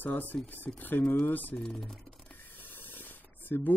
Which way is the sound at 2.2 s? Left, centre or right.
Left.